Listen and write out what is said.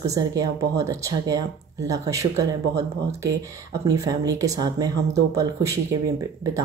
गुज़र गया, बहुत अच्छा गया। अल्लाह का शुक्र है बहुत बहुत कि अपनी फ़ैमिली के साथ में हम दो पल खुशी के भी बिता।